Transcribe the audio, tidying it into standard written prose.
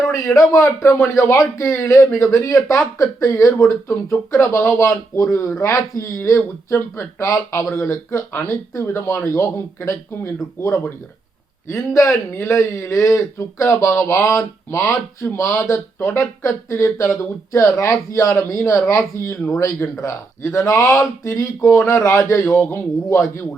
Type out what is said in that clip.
இடமாற்றம் மனித வாழ்க்கையிலே மிக பெரிய தாக்கத்தை ஏற்படுத்தும். சுக்கிர பகவான் ஒரு ராசியிலே உச்சம் பெற்றால் அவர்களுக்கு அனைத்து விதமான யோகம் கிடைக்கும் என்று கூறப்படுகிறது. இந்த நிலையிலே சுக்கிர பகவான் மார்ச் மாத தொடக்கத்திலே தனது உச்ச ராசியான மீன ராசியில் நுழைகின்றார். இதனால் திரிகோண ராஜயோகம் உருவாகி உள்ளது.